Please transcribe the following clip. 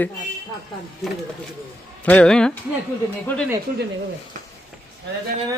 থাক থাক, ঠিক আছে, ঠিক আছে। হয়ে যাবে, তাই না? নে, খুলতে নে, খুলতে নে, খুলতে নে, বাবা।